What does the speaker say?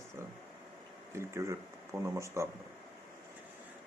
Тільки вже повномасштабно.